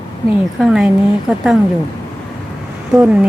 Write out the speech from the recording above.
นี่ข้างในนี้ก็ตั้งอยู่ ต้น